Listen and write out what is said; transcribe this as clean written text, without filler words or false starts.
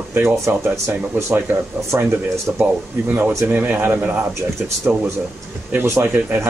They all felt that same. It was like a friend of theirs, the boat. Even though it's an inanimate object, it still was it was like it had.